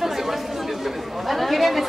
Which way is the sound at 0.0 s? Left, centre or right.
Centre.